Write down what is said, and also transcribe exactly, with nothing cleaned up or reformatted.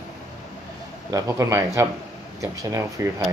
แล้วพบกันใหม่ครับกับ Channel ฟิลไทย